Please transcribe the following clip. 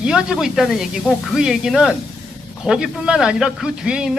이어지고 있다는 얘기고, 그 얘기는 거기뿐만 아니라 그 뒤에 있는